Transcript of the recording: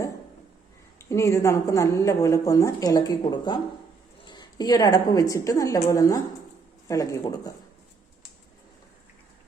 ഇനി ഇത് നമുക്ക് നല്ലപോലെ ഒന്ന് ഇളക്കി കൊടുക്കാം. ഈ ഒരു അടപ്പ് വെച്ചിട്ട് നല്ലപോലെ ഒന്ന് ഇളക്കി കൊടുക്കാം.